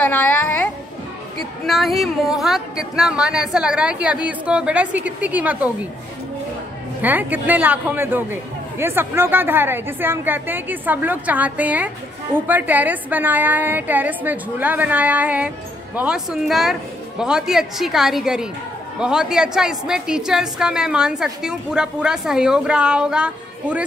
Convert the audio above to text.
बनाया है, कितना ही मोहक, कितना मन ऐसा लग रहा है कि अभी इसको, बेटा इसकी कितनी कीमत होगी, हैं, कितने लाखों में दोगे? ये सपनों का घर है जिसे हम कहते हैं कि सब लोग चाहते हैं। ऊपर टेरेस बनाया है, टेरेस में झूला बनाया है, बहुत सुंदर, बहुत ही अच्छी कारीगरी, बहुत ही अच्छा। इसमें टीचर्स का मैं मान सकती हूँ पूरा पूरा सहयोग रहा होगा पूरे।